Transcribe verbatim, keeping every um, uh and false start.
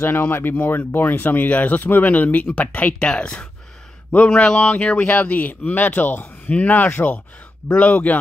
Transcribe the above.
I know it might be more boring some of you guys. Let's move into the meat and potatoes. Moving right along here, we have the metal nozzle blowgun.